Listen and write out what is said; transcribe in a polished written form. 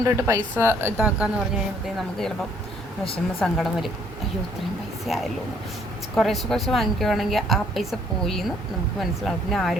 കൊണ്ടിട്ട് പൈസ ഇതാക്കാന്ന് പറഞ്ഞു കഴിയുമ്പോഴത്തേക്കും നമുക്ക് ചിലപ്പം വിഷമം സങ്കടം വരും, അയ്യോ ഇത്രയും പൈസ ആയല്ലോ എന്ന്. കുറേശ്ശെ കുറേശ്ശെ വാങ്ങിക്കുകയാണെങ്കിൽ ആ പൈസ പോയി എന്ന് നമുക്ക് മനസ്സിലാവും. പിന്നെ ആരും.